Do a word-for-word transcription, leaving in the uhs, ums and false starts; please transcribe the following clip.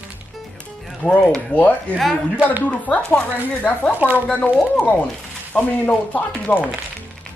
Bro, what is it? You gotta do the front part right here. That front part don't got no oil on it. I mean, no Takis on it.